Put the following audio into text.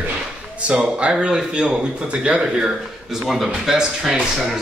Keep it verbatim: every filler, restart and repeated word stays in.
So I really feel what we put together here is one of the best training centers.